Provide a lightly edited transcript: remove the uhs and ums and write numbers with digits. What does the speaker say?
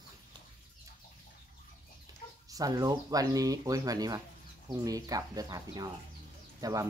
สรุปวันนี้ โอ้ย วันนี้วะ พรุ่งนี้กลับเด้อค่ะพี่น้อง แต่ว่า